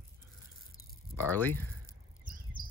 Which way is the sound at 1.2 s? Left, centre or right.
Centre.